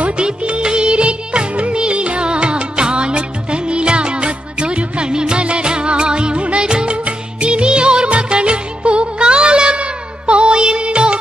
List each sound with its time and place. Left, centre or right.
0.2 s music of bollywood: right